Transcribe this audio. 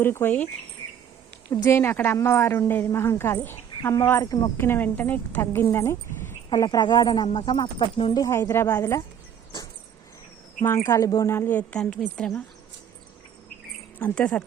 ఊరికి పోయి ఉజ్జయిని అక్కడ అమ్మవారు ఉండేది మహంకాళి. అమ్మవారికి మొక్కిన వెంటనే తగ్గిందని వాళ్ళ ప్రగాఢ నమ్మకం. అప్పటి నుండి హైదరాబాద్లో మహంకాళి బోనాలు చేస్తారు మిత్రమా. అంతే.